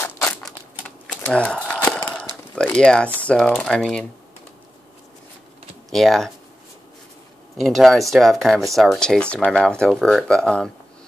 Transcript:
But yeah, so, I mean, yeah. You can tell I still have kind of a sour taste in my mouth over it, but.